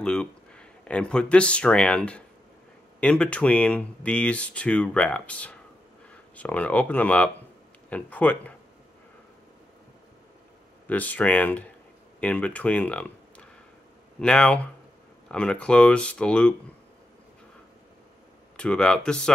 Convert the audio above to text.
Loop and put this strand in between these two wraps. So I'm going to open them up and put this strand in between them. Now I'm going to close the loop to about this size.